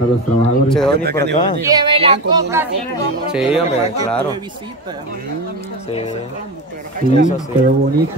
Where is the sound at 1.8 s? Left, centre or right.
Centre.